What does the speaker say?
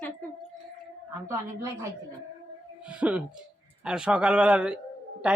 আমি তো অনেকগুলাই খাইছিলাম। আর সকালবেলার।